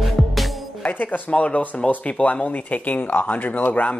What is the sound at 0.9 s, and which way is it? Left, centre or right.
Speech, left.